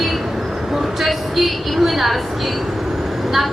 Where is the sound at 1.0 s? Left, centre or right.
Centre.